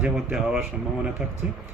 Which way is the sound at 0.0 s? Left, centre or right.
Centre.